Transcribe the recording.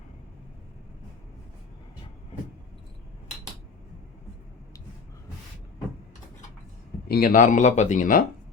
இங்கே நார்மலாக பார்த்தீங்கன்னா